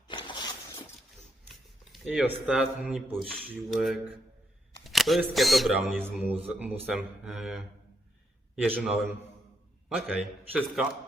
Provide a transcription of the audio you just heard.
I ostatni posiłek. To jest keto brownie z musem jeżynowym. Okej, wszystko.